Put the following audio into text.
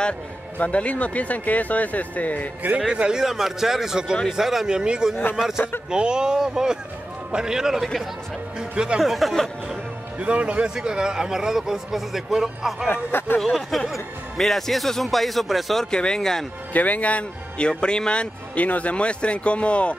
Vandalismo, piensan que eso es ¿Creen que salir a marchar y sodomizar a mi amigo en una marcha? No, no. Bueno, yo no lo vi quejándose. Yo tampoco. Yo no lo veo así amarrado con esas cosas de cuero. Mira, si eso es un país opresor, que vengan y opriman y nos demuestren cómo.